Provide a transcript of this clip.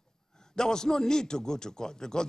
There was no need to go to court because